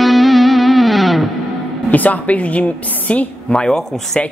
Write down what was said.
Isso é um arpejo de Si maior com 7